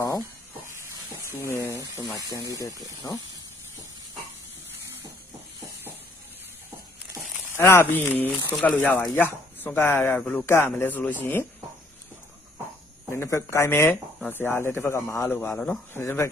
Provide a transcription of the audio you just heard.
အောင်စူးမယ်ဒီမှာကြံသေးတဲ့အတွက်နော်။အဲ့ဒါပြီးရင်ဆွမ်းကပ်လို့ရပါပြီ။ဆွမ်းကပ်ရဘယ်လိုကပ်ရမလဲဆိုလို့ရှိရင်နည်းနည်းဖက်ကိုင်းမယ်နော်။ဆရာလည်းတစ်ဖက်ကမအားလို့ပါလို့နော်။နည်းနည်းဖက်။